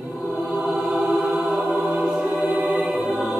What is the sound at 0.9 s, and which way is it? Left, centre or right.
Choir, centre.